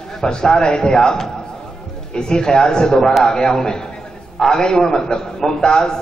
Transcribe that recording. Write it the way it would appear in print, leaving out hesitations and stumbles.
पछता रहे थे आप, इसी ख्याल से दोबारा आ गया हूं मैं, आ गई हूं मतलब। मुमताज।